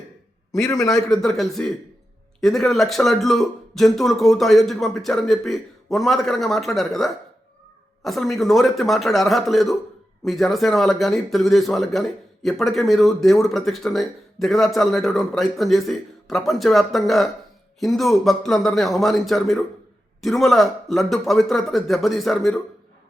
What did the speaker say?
మీరు మీ నాయకుడు ఇద్దరు కలిసి. ఎందుకంటే లక్ష లడ్లు జంతువులు కొవ్వుతో అయోధ్యకు పంపించారని చెప్పి ఉన్మాదకరంగా మాట్లాడారు కదా. అసలు మీకు నోరెత్తి మాట్లాడే అర్హత లేదు మీ జనసేన వాళ్ళకి కానీ తెలుగుదేశం వాళ్ళకి కానీ. ఇప్పటికే మీరు దేవుడి ప్రతిష్టని దిగదార్చాలనేటటువంటి ప్రయత్నం చేసి ప్రపంచవ్యాప్తంగా హిందూ భక్తులందరినీ అవమానించారు మీరు. తిరుమల లడ్డు పవిత్రతని దెబ్బతీశారు మీరు.